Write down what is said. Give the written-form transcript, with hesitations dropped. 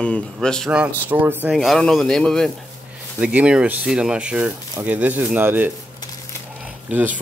Restaurant store thing. I don't know the name of it. They gave me a receipt. I'm not sure. Okay, this is not it. This is